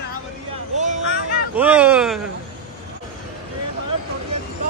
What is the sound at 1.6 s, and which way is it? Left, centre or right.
Speech, centre.